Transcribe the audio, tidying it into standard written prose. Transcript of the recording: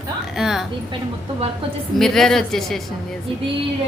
దీనిపైన మొత్తం వర్క్ వచ్చేసి మిర్రర్ వచ్చేసేసింది. ఇది.